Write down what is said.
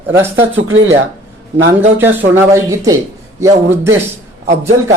रस्ता चुकलेल्या नांदगावच्या सोनाबाई गीते या वृद्धेस अफजल.